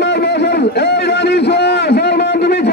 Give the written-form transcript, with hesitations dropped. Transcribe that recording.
এই রানী সালমান তুমি।